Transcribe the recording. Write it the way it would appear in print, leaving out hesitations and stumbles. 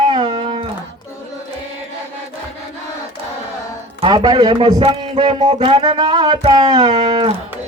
అభయము సంగుము గణనాథ.